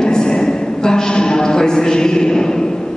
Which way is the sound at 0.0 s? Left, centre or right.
Centre.